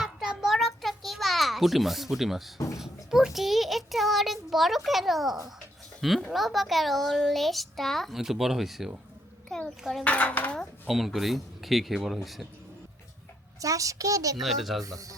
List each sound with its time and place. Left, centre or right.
0.0 s a sound: centre
2.7 s child singing: centre
6.0 s a child's voice: centre
9.5 s dishes: centre
10.0 s dishes: centre
10.8 s a child's voice: centre
13.6 s a child's voice: right
14.4 s a child's voice: centre
14.8 s a child's voice: right